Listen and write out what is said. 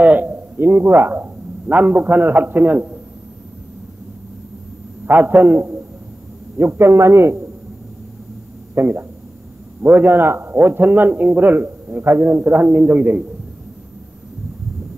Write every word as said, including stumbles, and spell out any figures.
인구가 남북한을 합치면 사천육백만이 됩니다. 머지않아 오천만 인구를 가지는 그러한 민족이 됩니다.